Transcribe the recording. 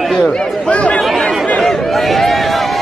Here.